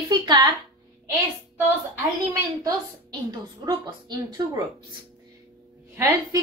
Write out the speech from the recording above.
Clasificar estos alimentos en dos grupos, in two groups. Healthy.